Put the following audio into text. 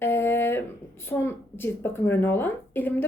Son cilt bakım ürünü olan elimde.